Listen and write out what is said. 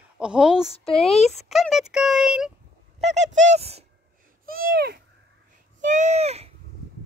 A whole space. Come, Bitcoin. Look at this. Here. Yeah.